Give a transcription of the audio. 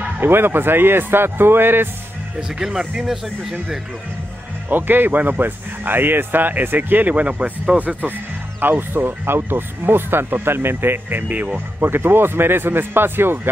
Y bueno, pues ahí está, tú eres Ezequiel Martínez, soy presidente del club. Ok, bueno, pues ahí está Ezequiel y bueno, pues todos estos autos Mustang totalmente en vivo, porque tu voz merece un espacio.